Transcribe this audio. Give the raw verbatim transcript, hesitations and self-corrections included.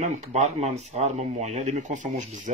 même كبار، même صغار، même moyens، اللي ما يكونسوموش بزاف.